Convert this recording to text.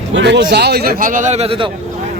যাও, এই যে ভালো বাজারে বেঁচে দাও।